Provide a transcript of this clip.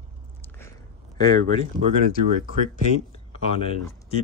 Hey everybody, we're gonna do a quick paint on a deep